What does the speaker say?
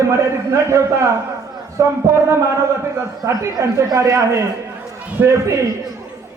मर्यादित न ठेवता संपूर्ण मानवजातीसाठी त्यांचे कार्य आहे. शेवटी.